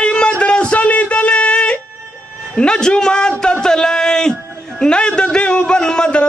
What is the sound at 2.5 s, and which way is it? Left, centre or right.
A man's voice, centre.